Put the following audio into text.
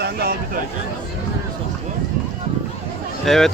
Evet.